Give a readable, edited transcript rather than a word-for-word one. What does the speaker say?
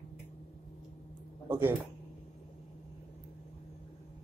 Oke.